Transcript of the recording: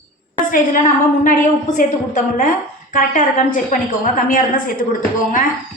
இந்த ஸ்டேஜில் நம்ம முன்னாடியே உப்பு சேர்த்து கொடுத்தோம்ல, கரெக்டாக இருக்கான்னு செக் பண்ணிக்கோங்க. கம்மியாக இருந்தால் சேர்த்து கொடுத்துக்கோங்க.